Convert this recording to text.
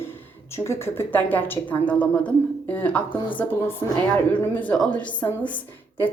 Çünkü köpükten gerçekten de alamadım. Aklınızda bulunsun, eğer ürünümüzü alırsanız.